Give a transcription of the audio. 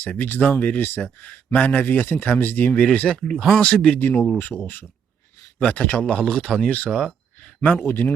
Vicdan verirsə, mənəviyyətin təmizliyini verirsə, hansı bir din olursa olsun və təkallahlığı tanıyırsa, mən o dinin.